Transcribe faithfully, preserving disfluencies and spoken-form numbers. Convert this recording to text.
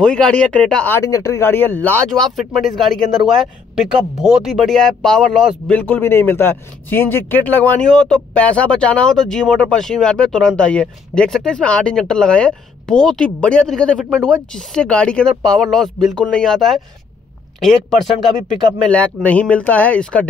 वही गाड़ी है क्रेटा, आठ इंजेक्टर की गाड़ी है, लाजवाब फिटमेंट इस गाड़ी के अंदर हुआ है। पिकअप बहुत ही बढ़िया है, पावर लॉस बिल्कुल भी नहीं मिलता है। सीएनजी किट लगवानी हो तो पैसा बचाना हो तो जी मोटर पश्चिम विहार में तुरंत आइए। देख सकते हैं इसमें आठ इंजेक्टर लगाए हैं, बहुत ही बढ़िया तरीके से फिटमेंट हुआ है, जिससे गाड़ी के अंदर पावर लॉस बिल्कुल नहीं आता है। एक परसेंट का भी पिकअप में लैक नहीं मिलता है। इसका।